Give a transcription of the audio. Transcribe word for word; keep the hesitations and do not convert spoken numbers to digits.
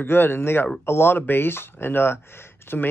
Good, and they got a lot of bass, and uh, it's amazing.